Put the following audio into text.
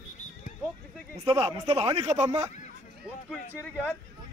Top bize geçti. Mustafa, Mustafa hani kapanma? Utku içeri gel.